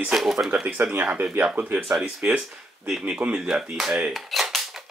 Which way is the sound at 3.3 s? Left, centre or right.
Centre.